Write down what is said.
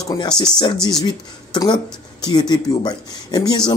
Kounye a se sèl 18, 30 ki rete pou yo bay. Ebyen.